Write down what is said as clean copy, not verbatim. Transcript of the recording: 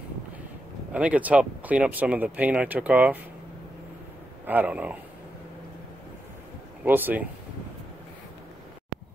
I think it's helped clean up some of the paint I took off. I don't know. We'll see.